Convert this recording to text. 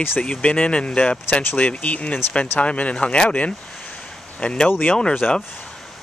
That you've been in and potentially have eaten and spent time in and hung out in and know the owners of.